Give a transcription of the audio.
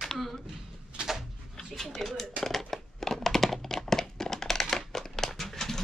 She can do it.